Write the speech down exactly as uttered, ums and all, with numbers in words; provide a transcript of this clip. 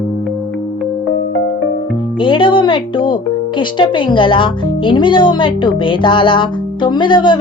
ఏడవ మెట్టు కిష్టపింగళ, ఎనిమిదవ మెట్టు బేతాళ, తొమ్మిదవ.